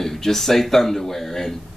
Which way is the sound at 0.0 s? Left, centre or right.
Centre.